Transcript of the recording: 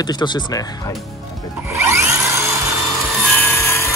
ってきてほしいですね。はい。